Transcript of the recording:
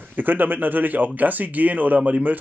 Ihr könnt damit natürlich auch Gassi gehen oder mal die Mülltonne.